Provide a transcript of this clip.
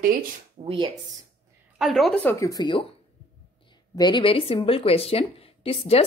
Voltage Vx. I'll draw the circuit for you. Very, very simple question. It is just